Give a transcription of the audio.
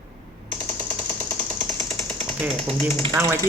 โอเค ปุ่มยิงผมตั้งไว้ที่